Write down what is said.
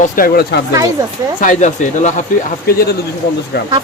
10 টাকা করে ছাড় দেবো। সাইজ আছে? সাইজ আছে, এটা হলো হাফ কেজি, এটা হলো 250 গ্রাম।